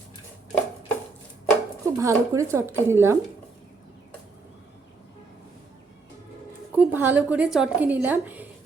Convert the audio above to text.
খুব ভালো করে চটকে নিলাম। খুব ভালো করে চটকে নিলাম।